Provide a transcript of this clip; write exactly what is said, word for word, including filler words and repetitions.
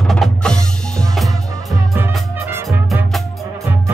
(no speech)